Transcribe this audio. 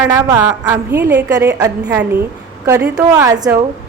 आणावा आम्ही लेकरे अज्ञानी, करितो आजव.